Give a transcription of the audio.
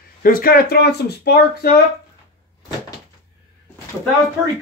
It was kind of throwing some sparks up, but that was pretty